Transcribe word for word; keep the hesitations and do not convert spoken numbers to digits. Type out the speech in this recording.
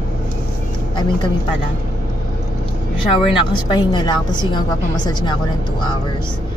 I mean, kami pala. Shower na ako, pahinga lang. Tapos yung magpapamassage nga ako ng two hours.